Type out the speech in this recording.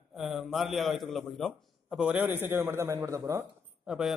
மாறிலியாக வைத்துக் கொள்ள போகிறோம். அப்போ ஒரே ஒரு இசைக்கருவி மட்டும் தான் பயன்படுத்த போகிறோம். அப்போ.